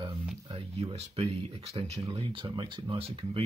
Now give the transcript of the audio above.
a USB extension lead, so it makes it nice and convenient.